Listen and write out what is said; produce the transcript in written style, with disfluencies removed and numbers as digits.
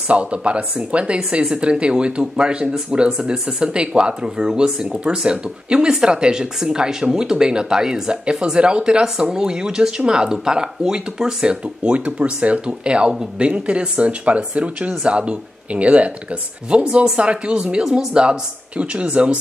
Salta para 56,38, margem de segurança de 64,5%. E uma estratégia que se encaixa muito bem na Taesa é fazer a alteração no yield estimado para 8%. 8% é algo bem interessante para ser utilizado em elétricas. Vamos lançar aqui os mesmos dados que utilizamos.